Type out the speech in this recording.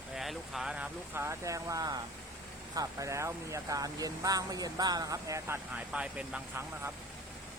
แอร์ให้ลูกค้านะครับ ลูกค้าแจ้งว่า ขับไปแล้วมีอาการเย็นบ้างไม่เย็นบ้างนะครับ แอร์ตัดหายไปเป็นบางครั้งนะครับ